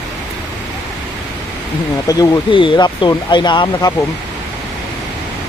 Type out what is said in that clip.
ไปอยู่ที่รับโซนไอ้น้ำนะครับผม